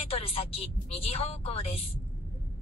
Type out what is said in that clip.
先、右方向です。